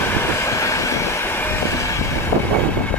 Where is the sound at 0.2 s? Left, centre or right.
Left.